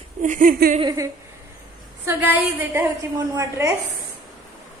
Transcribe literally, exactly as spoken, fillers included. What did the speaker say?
Show guys, ଏଇଟା ହେଉଛି ମୋ ନୂଆ ଡ୍ରେସ୍।